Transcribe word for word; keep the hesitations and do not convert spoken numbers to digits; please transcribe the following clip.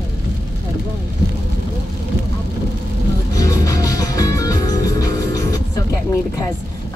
Turn right onto North Avenue. Still get me because.